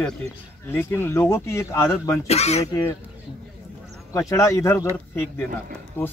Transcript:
रहती है, लेकिन लोगों की एक आदत बन चुकी है कि कचरा इधर उधर फेंक देना। तो।